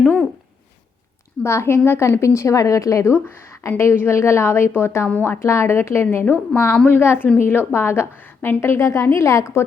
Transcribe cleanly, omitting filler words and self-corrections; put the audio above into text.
బాహ్యంగా కనిపించేవి అడగట్లేదు, అంటే యూజువల్గా లావ్ అయిపోతాము అట్లా అడగట్లేదు నేను. మామూలుగా అసలు మీలో బాగా మెంటల్గా కానీ లేకపోతే.